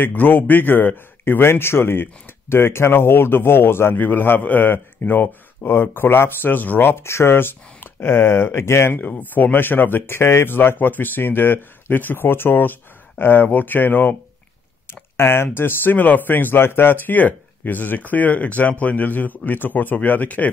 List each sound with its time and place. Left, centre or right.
0.0 s a man's voice: left
8.9 s speech: left